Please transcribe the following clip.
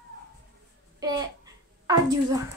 E ayuda.